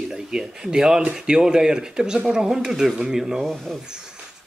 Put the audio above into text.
Like, yeah. The old Irish, there was about 100 of them, you know, of.